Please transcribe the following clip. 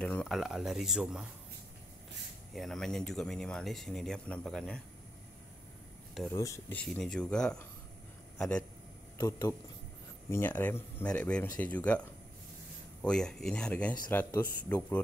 Dalam ala-ala Rizoma. Ya, namanya juga minimalis. Ini dia penampakannya. Terus di sini juga ada tutup minyak rem merek BMC juga. Oh ya, ini harganya 120.000.